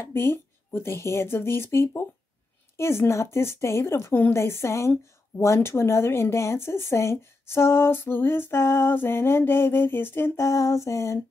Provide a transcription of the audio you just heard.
Be with the heads of these people? Is not this David of whom they sang one to another in dances, saying, Saul slew his thousand and David his 10,000?